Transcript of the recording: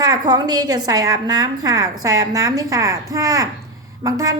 ค่ะของดีจะใส่อาบน้ำค่ะ ใส่อาบน้ำนี่ค่ะ ถ้า บางท่าน